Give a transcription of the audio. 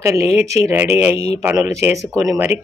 లేచి రెడీ అయ్యి పనులు చేసుకొని మరి.